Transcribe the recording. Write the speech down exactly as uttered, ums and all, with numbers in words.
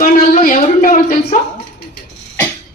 దుకాణాల్లో ఎవరుండేవాళ్ళు తెలుసా?